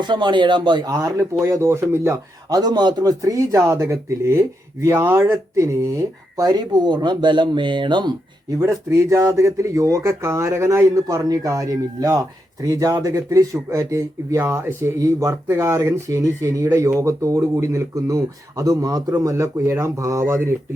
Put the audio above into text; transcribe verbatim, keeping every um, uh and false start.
ദോഷമാണ് ഏഴാം ഭാവം. ആറിൽ പോയ ദോഷമില്ല. അതുമാത്രമല്ല, സ്ത്രീ ജാതകത്തില് വ്യാഴത്തിന് പരിപൂർണ ബലം വേണം. ഇവിടെ സ്ത്രീ ജാതകത്തിൽ യോഗകാരകനായി എന്ന് പറഞ്ഞ കാര്യമില്ല. സ്ത്രീ ജാതകത്തിൽ ഈ വർത്തകാരകൻ ശനി ശനിയുടെ യോഗത്തോടു കൂടി നിൽക്കുന്നു. അതുമാത്രമല്ല, ഏഴാം ഭാവാതിന് എട്ടിൽ.